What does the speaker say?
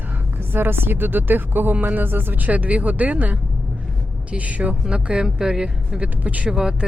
Так, зараз їду до тих, кого в мене зазвичай 2 години. Ті, що на кемпері відпочивати.